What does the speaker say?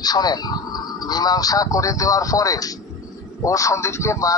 শোনেন, মীমাংসা করে দেওয়ার পরে ও সন্দীপকে।